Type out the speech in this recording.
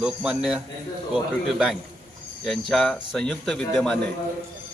Lokmanya cooperative bank यांच्या संयुक्त विद्यमाने.